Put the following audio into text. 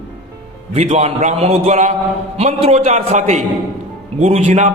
વિદ્વાન બ્રાહ્મણો દ્વારા મંત્રોચ્ચાર સાથે ગુરુજીના.